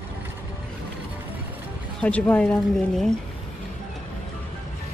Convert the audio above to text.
Hacı Bayram Veli.